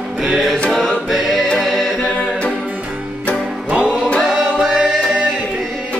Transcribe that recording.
There's a better home awaiting.